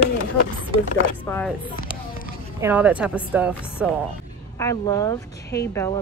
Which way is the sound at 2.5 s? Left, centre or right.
Centre.